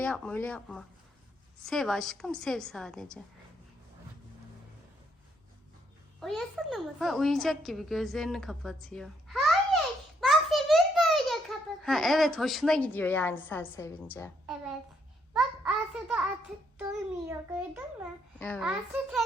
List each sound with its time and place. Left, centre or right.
0.0 s a woman's voice: centre
6.1 s a woman's voice: centre